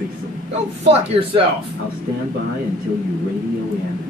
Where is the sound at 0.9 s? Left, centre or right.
Right.